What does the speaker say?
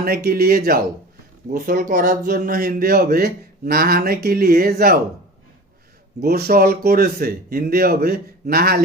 के लिए যাও। গোসল করার জন্য হিন্দি হবে नहाने के लिए যাও। গোসল করেছে হিন্দি হবে नहा।